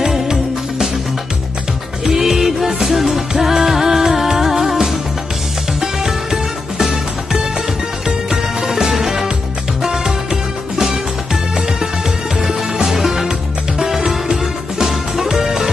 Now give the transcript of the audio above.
Идва самота.